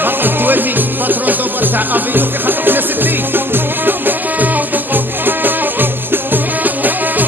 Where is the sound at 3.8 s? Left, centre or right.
Right.